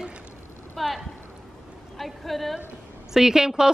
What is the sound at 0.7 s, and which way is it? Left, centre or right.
Clip-clop, centre.